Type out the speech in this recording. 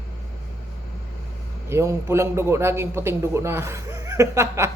Yung pulang dugo, naging puting dugo na.